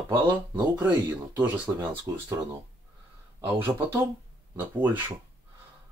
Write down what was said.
Напала на Украину, тоже славянскую страну. А уже потом на Польшу.